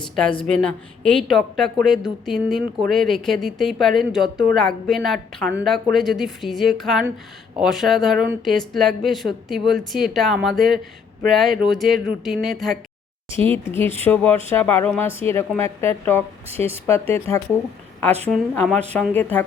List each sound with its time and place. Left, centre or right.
0.2 s speech: centre
16.5 s speech: right
17.2 s speech: centre